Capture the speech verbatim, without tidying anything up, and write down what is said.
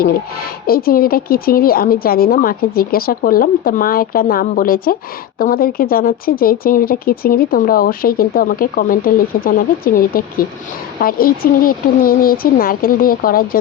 চিংড়ি। এই চিংড়িটা কী চিংড়ি আমি জানি না, মাকে জিজ্ঞাসা করলাম, তো মা একটা নাম বলেছে। তোমাদেরকে জানাচ্ছি যে এই চিংড়িটা কী চিংড়ি, তোমরা অবশ্যই কিন্তু আমাকে কমেন্টে লিখে জানাবে চিংড়িটা কী। আর এই চিংড়ি একটু নিয়ে নিয়েছি নারকেল দিয়ে করার জন্য।